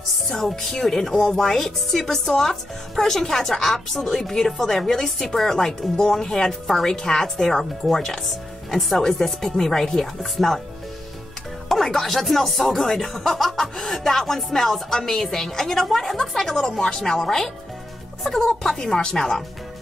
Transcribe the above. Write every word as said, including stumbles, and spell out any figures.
So cute in all white, super soft. Persian cats are absolutely beautiful. They're really super like long-haired furry cats. They are gorgeous. And so is this Pikmi right here. Let's smell it. Oh my gosh, that smells so good. That one smells amazing. And you know what? It looks like a little marshmallow, right? Looks like a little puffy marshmallow.